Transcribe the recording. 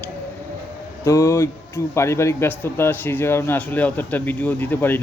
তো একটু পারিবারিক ব্যস্ততা, সেই কারণে আসলে অতটা ভিডিও দিতে পারি না।